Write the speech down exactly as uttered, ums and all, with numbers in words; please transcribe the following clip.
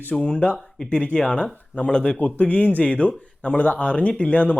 ചൂണ്ട ഇട്ടിരിക്കുകയാണ്. നമ്മളത് കൊത്തുകയും ചെയ്തു. നമ്മളത് അറിഞ്ഞിട്ടില്ല എന്ന്.